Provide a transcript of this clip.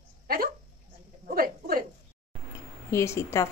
રાજુ, ઉભો રે, ઉભો રે. ये सीता।